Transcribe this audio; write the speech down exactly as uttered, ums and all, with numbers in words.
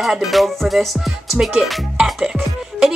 I had to build for this to make it epic.